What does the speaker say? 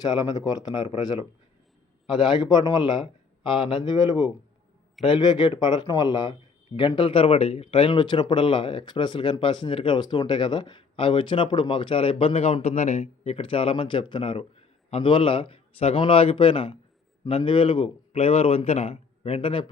చాలామంది కోరుతున్నారు ప్రజలు. అది ఆగిపోవడం వల్ల ఆ నందివెలుగు రైల్వే గేట్ పడటం వల్ల గంటల తరబడి ట్రైన్లు వచ్చినప్పుడల్లా ఎక్స్ప్రెస్లు కానీ ప్యాసింజర్ కానీ వస్తూ ఉంటాయి కదా, అవి వచ్చినప్పుడు మాకు చాలా ఇబ్బందిగా ఉంటుందని ఇక్కడ చాలామంది చెప్తున్నారు. అందువల్ల సగంలో ఆగిపోయిన నందివెలుగు ఫ్లైఓవర్ వంతెన వెంటనే.